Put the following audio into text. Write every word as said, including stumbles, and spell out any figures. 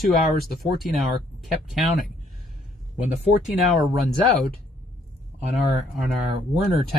Two hours, the fourteen hour kept counting. When the fourteen hour runs out on our on our Werner